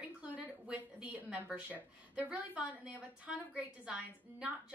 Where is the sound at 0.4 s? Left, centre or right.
Centre.